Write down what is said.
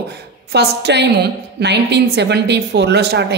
First time 1974లో start.